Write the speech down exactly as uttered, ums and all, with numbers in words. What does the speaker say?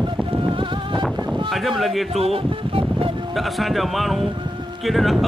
عجب لڳي ٿو ته اسان جا ماڻهو ڪيڏن.